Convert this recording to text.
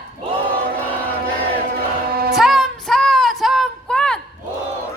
참사 정권!